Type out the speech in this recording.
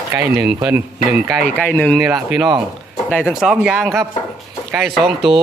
ไก่หนึ่งเพิ่นหนึ่งไก่ไก่หนึ่งนี่ละพี่น้อง ได้ทั้งสองอย่างครับ ไก่สองตั